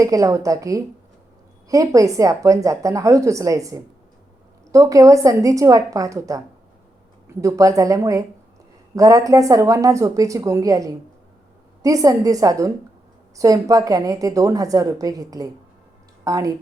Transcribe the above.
केला होता की हे पैसे आपण जाताना हळूच उचलायचे. तो केवळ संधीची वाट पाहत होता. दुपार झाल्यामुळे घरातल्या सर्वांना झोपेची गुंगी आली. ती संधी साधून स्वयंपाक्याने ते 2000 रुपये घेतले आणि.